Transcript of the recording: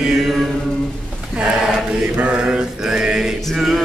You. Happy birthday to